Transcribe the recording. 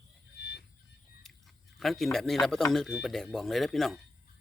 คันกินแบบนี้แล้วบ่ต้องนึกถึงปลาแดกบองเลยนะพี่น้อง